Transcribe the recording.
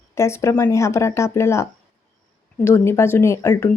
त्याचप्रमाणे हा पराठा आपल्याला दोन्ही बाजूने अलटून.